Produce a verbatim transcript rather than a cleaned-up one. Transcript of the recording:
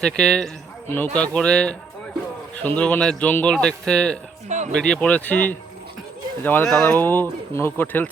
থেকে নৌকা করে সুন্দরবনের জঙ্গল দেখতে বেরিয়ে পড়েছি। যে আমাদের দাদাবাবু নৌকো ঠেলছে।